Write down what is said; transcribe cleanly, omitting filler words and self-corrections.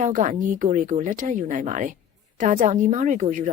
ယောက်ကညီကိုတွေကိုလက်ထပ်ယူနိုင်ပါတယ်။ဒါကြောင့်ညီမတွေကိုယူ